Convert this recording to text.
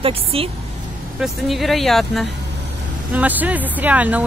Такси просто невероятно. Но машины здесь реально.